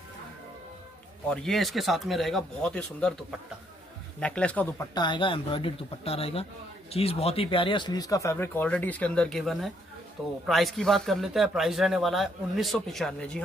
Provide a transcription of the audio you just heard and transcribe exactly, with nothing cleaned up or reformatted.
और ये इसके साथ में रहेगा बहुत ही सुंदर दुपट्टा, नेकलेस का दुपट्टा आएगा, एम्ब्रॉयडर्ड दुपट्टा रहेगा। चीज़ बहुत ही प्यारी है, स्लीव्स का फैब्रिक ऑलरेडी इसके अंदर गिवन है। तो प्राइस की बात कर लेते हैं, प्राइस रहने वाला है उन्नीस सौ पचानवे। जी।